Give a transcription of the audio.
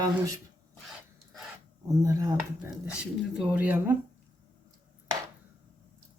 Almış. Onları aldım ben de. Şimdi doğrayalım.